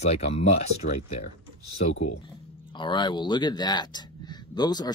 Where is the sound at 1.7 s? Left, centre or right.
Left.